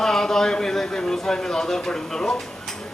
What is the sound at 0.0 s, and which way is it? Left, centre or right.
A man's voice, centre.